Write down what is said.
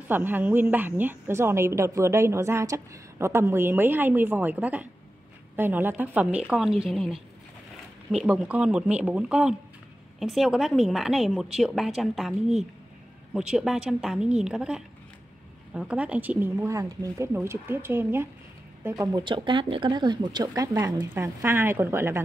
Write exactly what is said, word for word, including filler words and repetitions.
Phẩm hàng nguyên bản nhé. Cái giò này đợt vừa đây nó ra chắc nó tầm mười mấy hai mươi vòi các bác ạ. Đây nó là tác phẩm mẹ con như thế này này. Mẹ bồng con, một mẹ bốn con. Em sale các bác mình mã này một triệu ba trăm tám mươi nghìn. một triệu ba trăm tám mươi nghìn các bác ạ. Đó, các bác anh chị mình mua hàng thì mình kết nối trực tiếp cho em nhé. Đây còn một chậu cát nữa các bác ơi, một chậu cát vàng này, vàng pha này còn gọi là vàng.